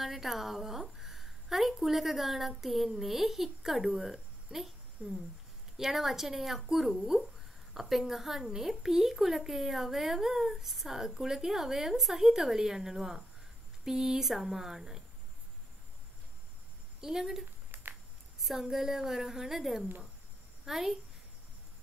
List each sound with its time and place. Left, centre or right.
0.0 s a woman's voice: centre
17.0 s speech: centre